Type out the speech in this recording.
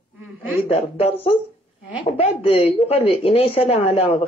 Ad yi-d-terreḍ d arẓez. Umbeɛd yuɣal yenna-yas ala, ala,